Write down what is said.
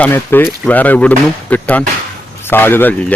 സമയത്ത് വേറെ എവിടുന്നും കിട്ടാൻ സാധ്യത ഇല്ല.